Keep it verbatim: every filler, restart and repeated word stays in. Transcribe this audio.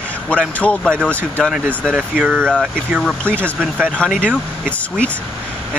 What I'm told by those who've done it is that if your uh, if your replete has been fed honeydew, it's sweet. And